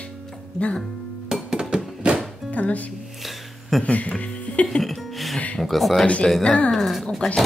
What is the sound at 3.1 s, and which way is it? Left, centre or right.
Music, centre.